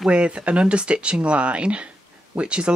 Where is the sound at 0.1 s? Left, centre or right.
Right.